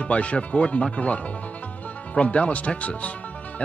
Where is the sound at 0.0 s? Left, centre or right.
Left.